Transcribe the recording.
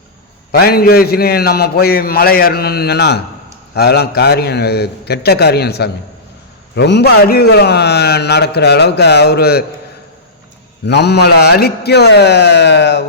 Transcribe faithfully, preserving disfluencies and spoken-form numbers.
பதினஞ்சு வயசுலேயும் நம்ம போய் மலை ஏறணும்னு சொன்னால் அதெல்லாம் காரியம், கெட்ட காரியம் சாமி. ரொம்ப அழிவுகளம் நடக்கிற அளவுக்கு அவர் நம்மளை அழிக்க.